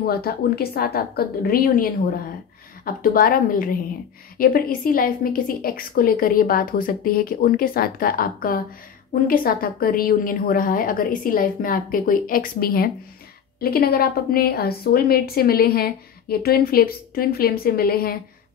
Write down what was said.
हुआ था, उनके साथ आपका रीयूनियन हो रहा है, आप दोबारा मिल रहे हैं। या फिर इसी लाइफ में किसी एक्स को लेकर ये बात हो सकती है कि उनके साथ आपका रीयूनियन हो रहा है, अगर इसी लाइफ में आपके कोई एक्स भी हैं। लेकिन अगर आप अपने सोलमेट से मिले हैं या ट्विन फ्लेम से मिले हैं।